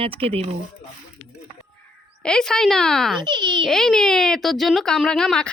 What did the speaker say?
আজকে দেবো। এই সাইনা, এই নে তোর জন্য কামরাঙা মাখা।